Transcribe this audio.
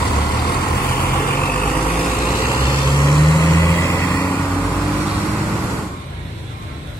(no speech)